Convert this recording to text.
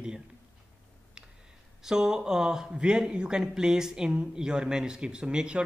There. So where you can place in your manuscript. So make sure.